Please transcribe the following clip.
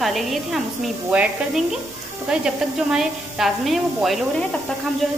मसाले लिए थे हम उसमें वो ऐड कर देंगे। तो गाइस जब तक जो हमारे राजमे हैं वो बॉयल हो रहे हैं तब तक हम जो है।